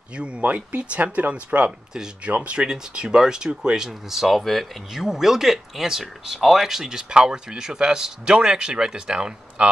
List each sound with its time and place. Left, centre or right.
0.1 s speech: right
2.2 s speech: right